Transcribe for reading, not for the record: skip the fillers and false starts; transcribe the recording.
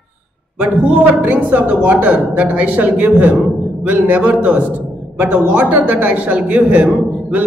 But whoever drinks of the water that I shall give him will never thirst. But the water that I shall give him will